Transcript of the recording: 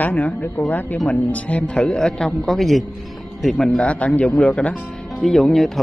Cái nữa để cô bác với mình xem thử ở trong có cái gì thì mình đã tận dụng được rồi đó. Ví dụ như.